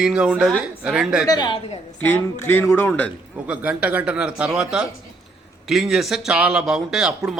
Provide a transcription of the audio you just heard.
క్లీన్గా ఉండదు, రెండు అవుతుంది. క్లీన్ కూడా ఉండదు. ఒక గంట గంటన్నర తర్వాత క్లీన్ చేస్తే చాలా బాగుంటాయి. అప్పుడు.